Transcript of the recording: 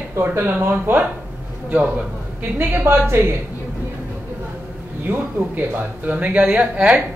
Total amount for job 1। कितने के बाद चाहिए? U2 के बाद। तो हमने क्या लिया? एट।